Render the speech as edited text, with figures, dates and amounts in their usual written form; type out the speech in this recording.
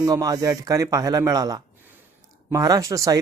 आज या ठिकाणी पाहायला मिळाला. महाराष्ट्र साहित्य.